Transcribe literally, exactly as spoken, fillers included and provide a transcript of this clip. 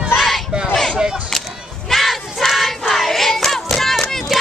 Fight! About six. Now's the time, Pirates!